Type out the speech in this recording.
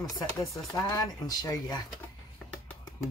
I'm gonna set this aside and show you.